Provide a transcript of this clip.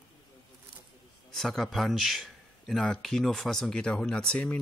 Sucker Punch in der Kinofassung geht er 110 Minuten.